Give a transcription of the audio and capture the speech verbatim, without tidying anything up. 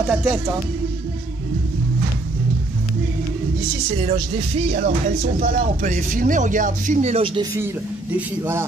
Ta tête, hein. Ici, c'est les loges des filles. Alors, elles sont pas là, on peut les filmer. Regarde, filme les loges des filles. Des filles, voilà.